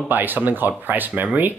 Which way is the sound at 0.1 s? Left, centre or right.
Right.